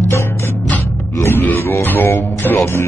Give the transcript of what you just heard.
Le abrieron nombre a mi.